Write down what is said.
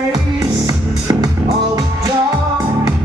Of dark.